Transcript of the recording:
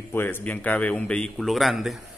Pues bien cabe un vehículo grande.